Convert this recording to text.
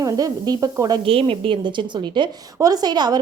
வந்து தீபக்கோட கேம் எப்படி இருந்துச்சுன்னு சொல்லிட்டு ஒரு சைடு அவர்.